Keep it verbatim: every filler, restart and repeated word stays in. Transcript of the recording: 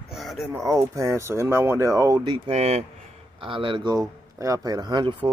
Uh, that's my old pan, so anybody want that old deep pan, I let it go. I think I paid a hundred for.